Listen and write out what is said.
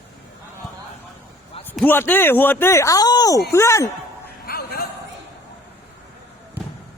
หัวดิหัวดิเอ้าเพื่อน